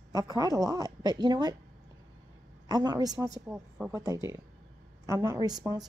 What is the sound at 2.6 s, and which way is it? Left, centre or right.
A woman's voice, centre.